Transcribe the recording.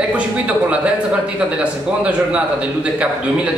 Eccoci qui dopo la terza partita della seconda giornata del Ludec Cup.